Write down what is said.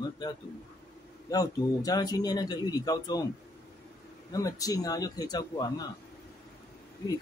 不要读？要读，叫他去念那个玉里高中，那么近啊，又可以照顾阿嬷。玉里。